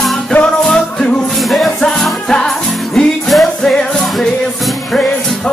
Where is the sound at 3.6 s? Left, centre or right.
Centre.